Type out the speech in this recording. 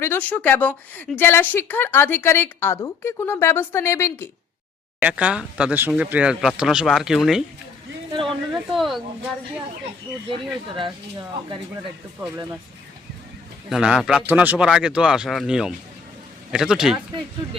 পরিদর্শক এবং জেলা শিক্ষার আধিকারিক আদৌ কি কোনো ব্যবস্থা নেবেন কি? একা, তাদের সঙ্গে প্রার্থনা সভা আর কেউ নেই? স্যার, অন্যান্য তো গাড়ি দিয়ে আসতে একটু দেরি হয়েছে, গাড়ি ঘোড়ার একটু প্রবলেম আছে। না না, প্রার্থনা সভার আগে তো আসার নিয়ম, এটা তো ঠিক। আজকে একটু।